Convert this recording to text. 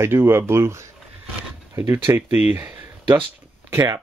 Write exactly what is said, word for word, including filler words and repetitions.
I do uh, blue. I do tape the dust cap.